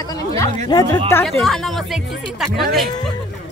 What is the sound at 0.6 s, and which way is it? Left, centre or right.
Speech, centre.